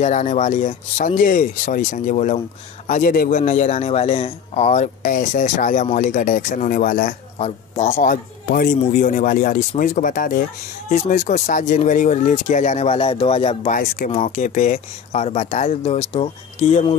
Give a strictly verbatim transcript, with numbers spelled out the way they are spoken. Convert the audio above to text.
नजर आने वाली है। संजय सॉरी संजय बोला हूँ, अजय देवगन नज़र आने वाले हैं और एस एस राजा मौली का डायरेक्शन होने वाला है और बहुत बड़ी मूवी होने वाली है। और इस मूवी को बता दें, इस मूवी को सात जनवरी को रिलीज़ किया जाने वाला है दो हज़ार बाईस के मौके पे। और बता दें दोस्तों कि ये मूवी।